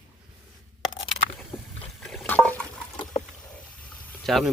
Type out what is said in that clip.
చేపని.